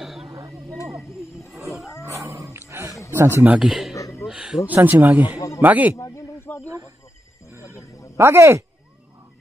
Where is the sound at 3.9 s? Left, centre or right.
Left.